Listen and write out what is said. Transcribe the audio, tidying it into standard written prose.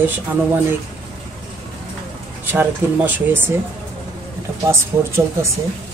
আনুমানিক 3.5 মাস হয়েছে, এটা পাসপোর্ট চলতেছে।